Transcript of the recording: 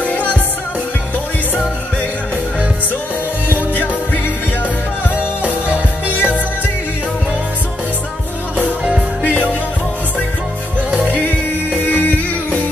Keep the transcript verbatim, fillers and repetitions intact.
屈生命對生命，從沒有別人好，一生只有我鬆手，用我方式方國橋。